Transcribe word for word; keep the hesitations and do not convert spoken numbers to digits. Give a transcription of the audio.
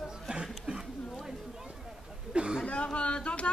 Alors, euh, dans un